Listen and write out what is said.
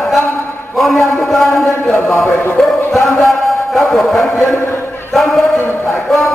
Con em chúng ta lên đường bảo vệ Tổ quốc, tham gia các cuộc kháng chiến trong quá trình trải qua.